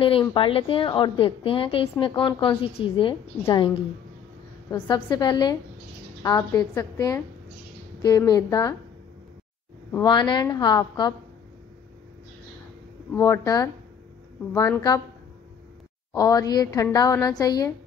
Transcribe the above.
रहीम पढ़ लेते हैं और देखते हैं कि इसमें कौन कौन सी चीज़ें जाएंगी। तो सबसे पहले आप देख सकते हैं कि मैदा 1.5 cup, water 1 cup और ये ठंडा होना चाहिए।